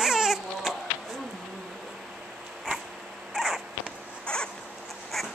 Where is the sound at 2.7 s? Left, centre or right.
Centre.